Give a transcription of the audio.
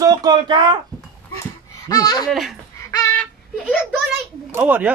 Sukol ka? Ah, yung dolay. Awa diya.